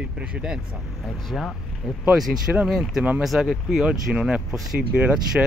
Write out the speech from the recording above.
In precedenza. Eh già. E poi sinceramente, ma mi sa che qui oggi non è possibile l'accesso.